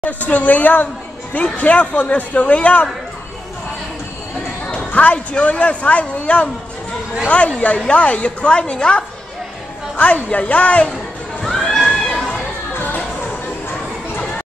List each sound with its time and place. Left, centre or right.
0.0 s a woman's voice: left
4.6 s music: left
5.3 s speech: left
9.9 s speech: left
11.4 s a sound: centre